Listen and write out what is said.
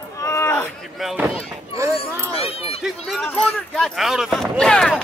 Keep him out of the corner. Keep him in the corner. Gotcha. Out of the corner.